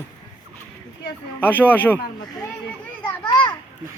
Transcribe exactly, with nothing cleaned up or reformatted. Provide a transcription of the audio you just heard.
আসো আসো।